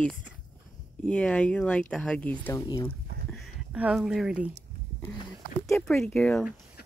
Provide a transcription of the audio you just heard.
Yeah, you like the huggies, don't you? Oh, Liberty. That pretty girl.